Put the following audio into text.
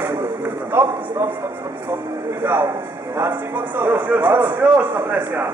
Stop, stop, stop, stop, stop. Michał, zacznij boksować. Już, już, już, już, ta presja.